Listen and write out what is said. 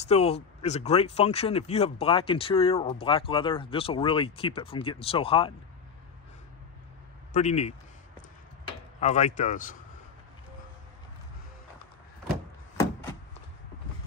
Still is a great function. If you have black interior or black leather, this will really keep it from getting so hot. Pretty neat. I like those.